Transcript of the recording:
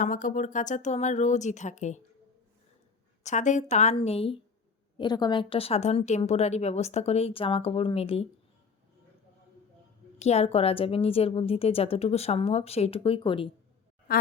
জামাকাপড় কাচা তো আমার রোজই থাকে। ছাদে তার নেই, এরকম একটা সাধারণ টেম্পোরারি ব্যবস্থা করেই জামাকাপড় মেলি। কি আর করা যাবে, নিজের বুদ্ধিতে যতটুকু সম্ভব সেইটুকুই করি। আর।